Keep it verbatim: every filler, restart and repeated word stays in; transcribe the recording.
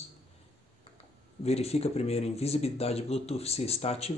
Verifica primeiro em visibilidade Bluetooth se está ativado.